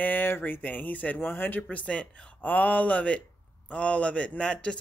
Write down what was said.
Everything. He said 100%, all of it, all of it, not just